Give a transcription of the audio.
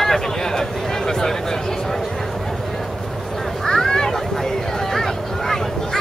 แบบอย่างเงี้ยแบบเซอร์นิดนึง